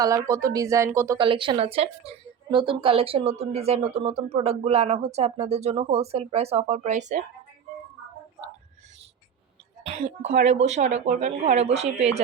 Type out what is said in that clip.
Colour, কত design, কত collection আছে। নতুন কালেকশন, নতুন ডিজাইন, নতুন নতুন প্রোডাক্টগুলো আনা হচ্ছে আপনাদের জন্য wholesale price, offer প্রাইসে। ঘরে বসে অর্ডার করবেন, ঘরে বসেই পেয়ে যাবেন।